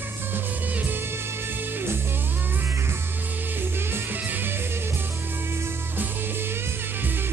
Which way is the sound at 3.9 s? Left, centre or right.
Right.